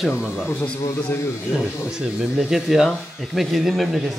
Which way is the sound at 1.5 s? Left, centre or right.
Centre.